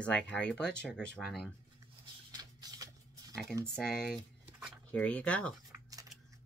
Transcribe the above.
Like, how are your blood sugars running? I can say, here you go.